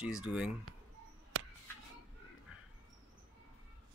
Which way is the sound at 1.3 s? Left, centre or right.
Right.